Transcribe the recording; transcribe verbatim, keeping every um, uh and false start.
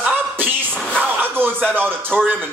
I peace out. I go inside the auditorium and